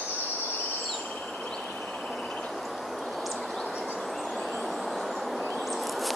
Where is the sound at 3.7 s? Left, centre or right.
Centre.